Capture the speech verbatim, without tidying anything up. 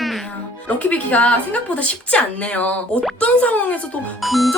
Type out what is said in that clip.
럭키비키가 생각보다 쉽지 않네요. 어떤 상황에서도 긍정.